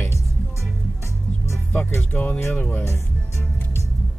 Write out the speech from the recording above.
This motherfucker's going the other way.